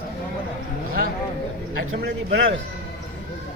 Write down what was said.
હા, આઠમણે બનાવે છે.